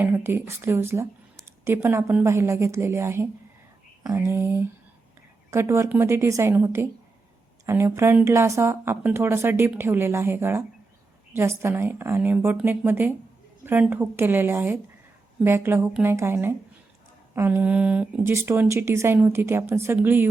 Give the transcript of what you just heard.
होती स्लीव्जला, ते पण आपण बाहीला घेतलेले आहे. आणि कटवर्कमध्ये डिझाईन होते आणि फ्रंटला असा आपण थोडासा डीप ठेवलेला आहे गळा, जास्त नाही. आणि बोटनेकमध्ये फ्रंट हुक केलेले आहेत, बॅकला हुक नाही, काय नाही. आणि जी स्टोनची डिझाईन होती ती आपण सगळी.